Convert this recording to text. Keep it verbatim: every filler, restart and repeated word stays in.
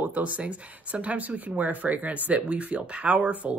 Both those things. Sometimes we can wear a fragrance that we feel powerful.